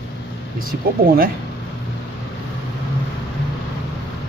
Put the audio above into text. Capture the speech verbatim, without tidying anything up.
Esse ficou bom, né?